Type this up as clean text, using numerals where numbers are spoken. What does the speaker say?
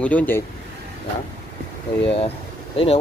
Cô chú anh chị. Đó. Thì tí nữa.